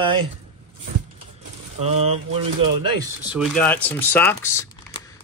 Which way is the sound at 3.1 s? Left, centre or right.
Centre.